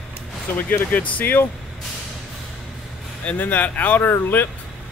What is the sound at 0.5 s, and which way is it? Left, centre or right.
Speech, left.